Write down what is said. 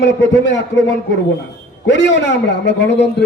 আমরা প্রথমে আক্রমণ করব না, করিও না। আমরা গণতন্ত্রের।